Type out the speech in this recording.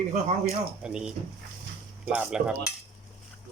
มีคนฮ้องพี่เอ้า อันนี้ลาบแล้วครับ